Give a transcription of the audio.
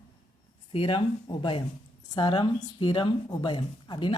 ஸ்திரம் உபயம், சரம் ஸ்திரம் உபயம் அப்படின்னு.